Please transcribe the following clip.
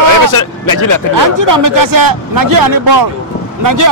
Yɛbɛhyɛ Nigeria 3-0. Ɛnti na meka sɛ Nigeria ne bɔɔl Nigeria.